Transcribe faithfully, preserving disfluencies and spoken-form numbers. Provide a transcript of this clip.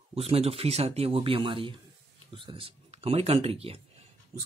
उसमें जो फीस आती है वो भी हमारी है, उस तरह से हमारी कंट्री की है।